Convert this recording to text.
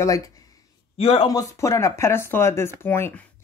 Like, you're almost put on a pedestal at this point.